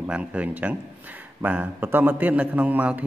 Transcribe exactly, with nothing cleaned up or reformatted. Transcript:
បានឃើញអញ្ចឹងបាទបន្តមកទៀតនៅក្នុង multi។